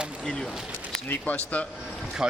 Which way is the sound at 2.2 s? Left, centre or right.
Centre.